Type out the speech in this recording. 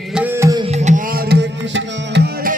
Hare Krishna.